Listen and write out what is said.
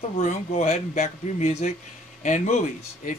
The room, go ahead and back up your music and movies. If